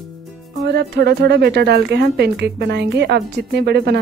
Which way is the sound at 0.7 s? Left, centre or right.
Right.